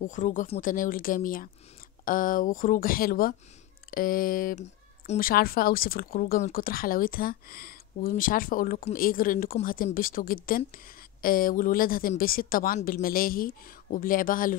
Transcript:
وخروجه في متناول الجميع، وخروجه حلوة، ومش عارفة اوصف الخروجه من كتر حلاوتها، ومش عارفة أقول لكم إيه غير انكم هتنبسطوا جدا، والولاد هتنبسط طبعا بالملاهي وبلعبها.